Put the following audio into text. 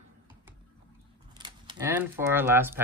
And for our last pack,